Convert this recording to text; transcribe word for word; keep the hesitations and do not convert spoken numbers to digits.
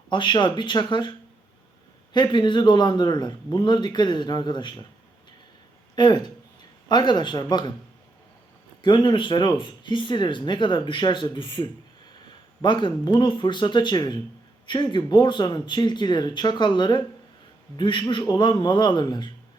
Aşağı bir çakar. Hepinizi dolandırırlar. Bunlara dikkat edin arkadaşlar. Evet. Arkadaşlar bakın. Gönlünüz ferah olsun. Hisseleriniz ne kadar düşerse düşsün. Bakın bunu fırsata çevirin. Çünkü borsanın çilkileri, çakalları düşmüş olan malı alırlar.